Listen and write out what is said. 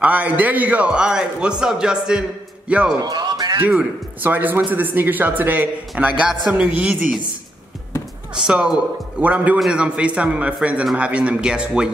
All right, there you go. All right, what's up, Justin? Yo, dude, so I just went to the sneaker shop today and I got some new Yeezys. So what I'm doing is I'm FaceTiming my friends and I'm having them guess what